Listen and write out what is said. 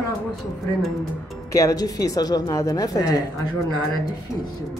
Na rua sofrendo ainda. Que era difícil a jornada, né, Fadinha? É, a jornada é difícil.